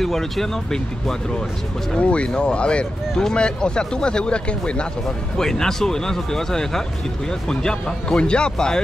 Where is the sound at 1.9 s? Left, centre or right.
Left.